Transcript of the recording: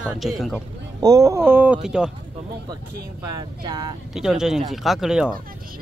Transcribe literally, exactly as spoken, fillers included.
Còn chơi cân cậu. Ô, thì cho. Thì cho chơi gì khác cái này.